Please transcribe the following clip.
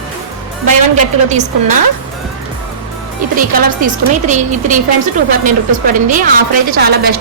By one get టూలో తీసుకున్నా. ఈ 3 కలర్స్ తీసుకున్నా. ఈ 3 ప్యాంట్స్ 249 రూపీస్ పడింది. ఆఫర్ అయితే చాలా బెస్ట్.